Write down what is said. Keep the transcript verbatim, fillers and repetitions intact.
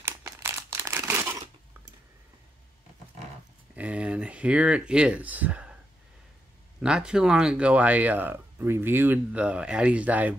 And here it is. Not too long ago, I uh, reviewed the Addiesdive